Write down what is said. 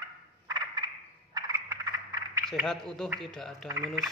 Sehat utuh, tidak ada minus.